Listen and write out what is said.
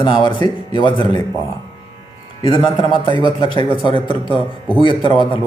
ಆವರಿಸಿ ಈ ವಜ್ರಲೇಪ. ಇದರ ನಂತರ ಮತ್ತೆ 50,50,000 ಎತ್ತರದ ಬಹು ಎತ್ತರವಾದ.